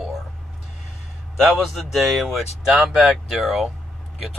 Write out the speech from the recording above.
That was the day in which Dimebag Darrell, guitar.